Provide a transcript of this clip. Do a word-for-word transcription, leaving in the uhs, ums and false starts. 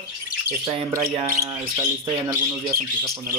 Esta hembra ya está lista, ya en algunos días empieza a poner